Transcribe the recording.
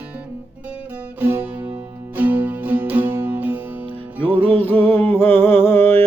Yoruldum.